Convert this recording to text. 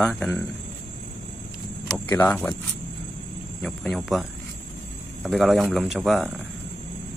Dan oke lah buat nyoba-nyoba. Tapi kalau yang belum coba.